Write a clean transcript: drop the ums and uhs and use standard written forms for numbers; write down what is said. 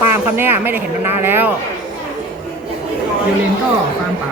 ฟาร์มครับเนี่ยไม่ได้เห็นมานานแล้ว ยูเลนก็ฟาร์มป่า